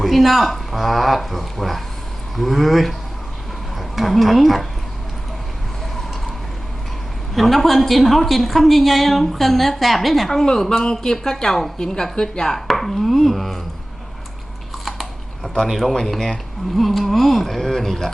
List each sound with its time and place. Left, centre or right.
0.0 s a woman's voice: centre
7.3 s a woman's voice: centre
15.6 s a woman's voice: centre
15.9 s a woman's voice: centre
16.7 s a woman's voice: centre